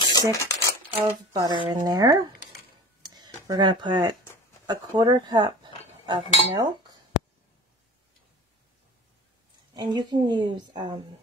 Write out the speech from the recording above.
Stick of butter in there. We're going to put a quarter cup of milk. And you can use